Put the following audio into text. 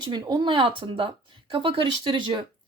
Onun hayatında kafa karıştırıcı,